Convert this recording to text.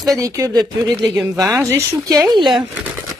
Fait des cubes de purée de légumes verts. J'ai chou kale.